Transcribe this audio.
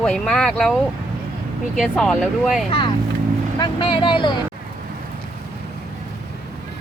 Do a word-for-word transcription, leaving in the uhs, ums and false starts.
วยมากแล้ว มีเกสรแล้วด้วย ค่ะ ตั้งแม่ได้เลย